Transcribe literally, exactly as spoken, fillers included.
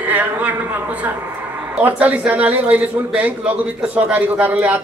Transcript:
Help गर्नुभएको छ। अडचालिस जनाले अहिलेसम्म ब्याङ्क लघुवित्त सहकारीको कारणले।